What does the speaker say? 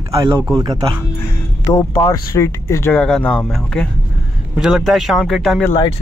I love Kolkata. तो park street इस जगह का नाम है। ओके, मुझे लगता है शाम के टाइम ये लाइट्स।